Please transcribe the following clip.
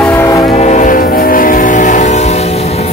(no speech)